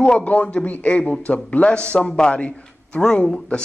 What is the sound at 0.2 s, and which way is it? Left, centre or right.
A man's voice, left.